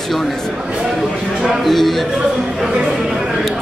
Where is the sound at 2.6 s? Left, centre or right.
Centre.